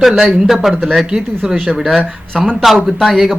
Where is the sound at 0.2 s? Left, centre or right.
Centre.